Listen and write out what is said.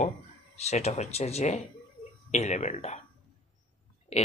সেটা হচ্ছে যে এই লেভেলটা।